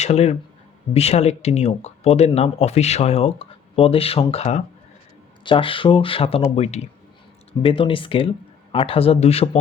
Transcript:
সালের বিশাল একটি নিয়োগ। পদের নাম অফিস সহায়ক, পদের সংখ্যা 497টি, বেতন স্কেল 8,250।